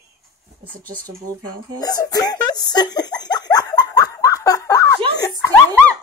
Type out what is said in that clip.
Is it just a blue pancake? It's a penis. Justin!